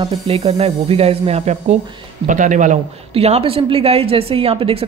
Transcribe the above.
पे प्ले करना है वो भी गाइज मैं यहाँ पे आपको बताने वाला हूँ। तो यहाँ पे सिंपली गाइज जैसे ही यहाँ पे देख सकते